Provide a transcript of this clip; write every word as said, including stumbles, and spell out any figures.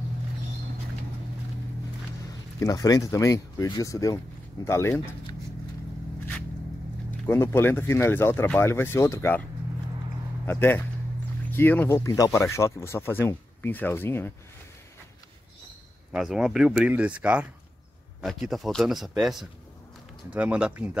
Aqui na frente também, o Edilson deu um, um talento. Quando o Polenta finalizar o trabalho, vai ser outro carro. Até que eu não vou pintar o para-choque, vou só fazer um pincelzinho, né? Mas vamos abrir o brilho desse carro. Aqui tá faltando essa peça. A gente vai mandar pintar.